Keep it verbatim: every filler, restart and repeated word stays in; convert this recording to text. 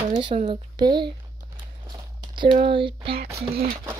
This one looks big. Throw all these packs in here.